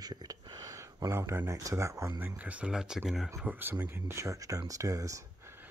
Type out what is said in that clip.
Well, I'll donate to that one then, because the lads are going to put something in the church downstairs.